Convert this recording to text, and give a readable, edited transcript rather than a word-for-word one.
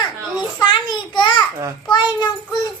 நீ சாமிக்கு போய் நான் குளிச்சு.